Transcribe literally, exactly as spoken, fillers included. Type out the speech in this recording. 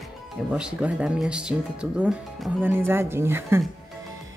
Eu gosto de guardar minhas tintas tudo organizadinha.